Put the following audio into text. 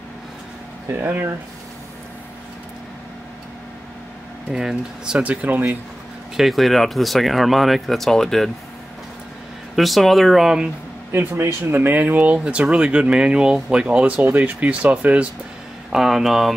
Hit enter. And since it can only calculate it out to the second harmonic, that's all it did. There's some other information in the manual. It's a really good manual, like all this old HP stuff is, on